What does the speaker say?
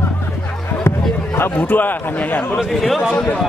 अब भुटुवा खाने।